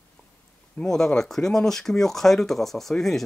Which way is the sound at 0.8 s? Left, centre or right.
Centre.